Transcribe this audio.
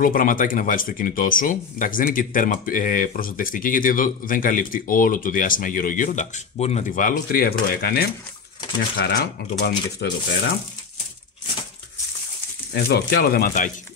Απλό πραγματάκι να βάλεις το κινητό σου. Εντάξει, δεν είναι και τέρμα προστατευτική, γιατί εδώ δεν καλύπτει όλο το διάστημα γύρω-γύρω. Εντάξει, μπορεί να τη βάλω. 3 ευρώ έκανε. Μια χαρά. Να το βάλουμε και αυτό εδώ πέρα. Εδώ κι άλλο δεματάκι.